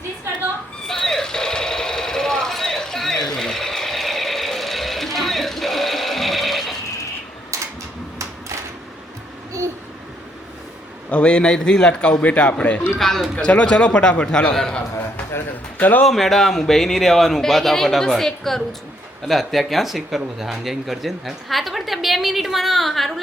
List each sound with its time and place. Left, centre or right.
0.9 s a sound: centre
11.1 s a man's voice: centre
13.0 s a man's voice: centre
13.3 s a man's voice: left
15.8 s speech: left
16.0 s speech: centre